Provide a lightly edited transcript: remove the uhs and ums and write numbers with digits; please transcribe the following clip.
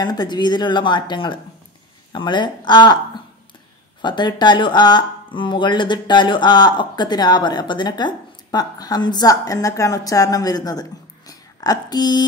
തജ്വീദിലുള്ള മാറ്റങ്ങൾ. നമ്മൾ ആ ഫത്ത ഇട്ടാലും ആ, മുകളിൽ ഇതിട്ടാലും ആ, ഒക്കത്തിന് ആ പറയും. അപ്പം ഇതിനൊക്കെ ഹംസ എന്നൊക്കെയാണ് ഉച്ചാരണം വരുന്നത്. അക്കീ.